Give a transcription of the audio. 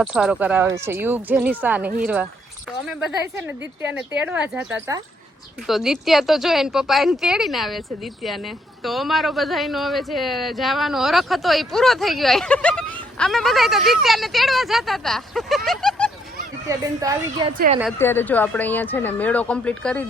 અથવારો કરાવે છે યુગ, જેનિસા અને હીરવા. તો અમે બધા છે ને દિત્યાને તેડવા જતા હતા, તો દિત્યા તો જો એને પપ્પા એને તેડીને આવે છે દિત્યાને. તો અમારો બધાયનો હવે જે જવાનો હરખ હતો એ પૂરો થઈ ગયો. અમે બધા તો દિત્યાને તેડવા જતા હતા. દિત્યાબેન તો આવી ગયા છે અને અત્યારે જો આપણે અહીંયા છે ને મેળો કમ્પ્લીટ કરી.